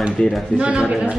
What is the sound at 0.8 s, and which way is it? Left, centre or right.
Speech, centre.